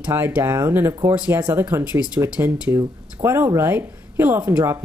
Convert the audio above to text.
Tied down, and of course he has other countries to attend to. It's quite all right. He'll often drop